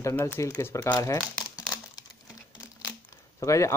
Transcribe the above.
Internal seal किस प्रकार है। तो गाइस।